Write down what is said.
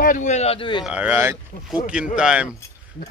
Well, I do it. All right, cooking time.